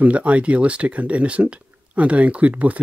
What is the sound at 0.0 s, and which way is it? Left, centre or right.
Speech, right.